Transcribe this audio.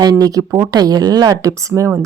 இன்றைக்கி போட்ட எல்லா டிப்ஸுமே வந்து.